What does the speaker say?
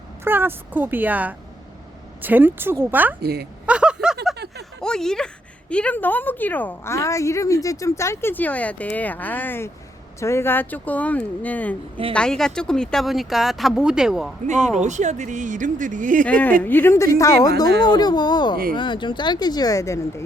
프라스코비아 젬추고바? 예. 이름 너무 길어. 아, 이름 이제 좀 짧게 지어야 돼. 아이, 저희가 조금 네. 나이가 조금 있다 보니까 다 못 외워. 근데 이 러시아들이 이름들이 네, 이름들이 다 긴 게 너무 많아요. 어려워. 예. 좀 짧게 지어야 되는데.